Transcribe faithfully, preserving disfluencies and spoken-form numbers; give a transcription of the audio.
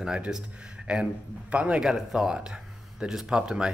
And I just, and finally I got a thought that just popped in my